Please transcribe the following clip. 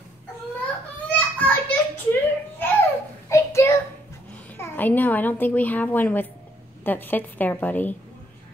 I know, I don't think we have one with that fits there, buddy.